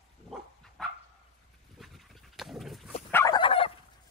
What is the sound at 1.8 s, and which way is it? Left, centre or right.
Dog, centre.